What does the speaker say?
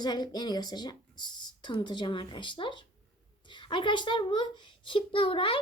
Özelliklerini göstereceğim, tanıtacağım arkadaşlar. Arkadaşlar, bu Hypnobrai.